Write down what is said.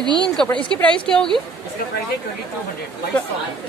Green कपड़ा, इसकी price क्या होगी? इसका प्राइस है 2200, 2200।